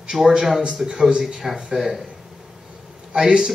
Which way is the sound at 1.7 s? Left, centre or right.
Centre.